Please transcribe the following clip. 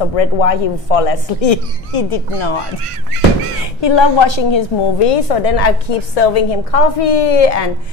Of red wine, he would fall asleep. He did not. He loved watching his movie. So then I keep serving him coffee and